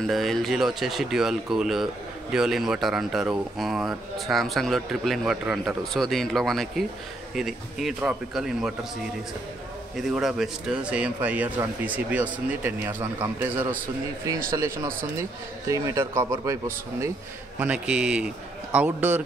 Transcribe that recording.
And ఎల్జీలో వచ్చేసి dual cool, dual inverter అంటారు. శాంసంగ్లో triple inverter అంటారు. సో దీంట్లో మనకి ఇది ఈ tropical inverter series, ఇది కూడా best. Same 5 years on PCB వస్తుంది, 10 years on compressor వస్తుంది, ఫ్రీ ఇన్స్టాలేషన్ వస్తుంది, 3 metre copper pipe వస్తుంది. మనకి అవుట్డోర్.